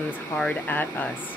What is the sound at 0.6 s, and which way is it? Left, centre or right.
Speech, left.